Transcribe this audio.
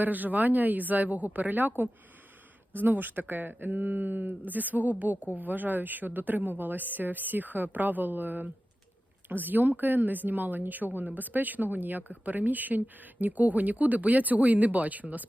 Переживання і зайвого переляку. Знову ж таки, зі свого боку вважаю, що дотримувалась всіх правил зйомки, не знімала нічого небезпечного, ніяких переміщень, нікого нікуди, бо я цього і не бачу насправді.